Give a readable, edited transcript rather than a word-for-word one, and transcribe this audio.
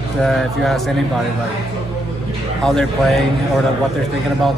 If you ask anybody, like how they're playing or what they're thinking about.